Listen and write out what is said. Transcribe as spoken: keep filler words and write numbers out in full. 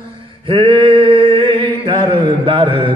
Hey, da da da da.